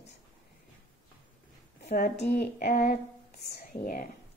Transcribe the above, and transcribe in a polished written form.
Fordi at, ja.